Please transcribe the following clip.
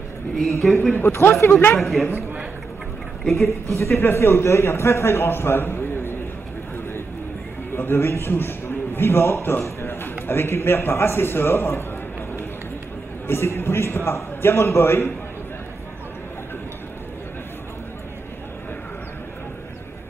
Et qui avait pris Au trot, s'il vous plaît. Cinquième, et qui s'était placé à Auteuil, un très très grand cheval. Donc vous avez une souche vivante, avec une mère par Assessor, et c'est une pouliche par Diamond Boy.